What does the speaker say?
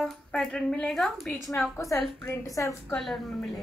Pattern मिलेगा, बीच में आपको self print self colour में मिलेगा।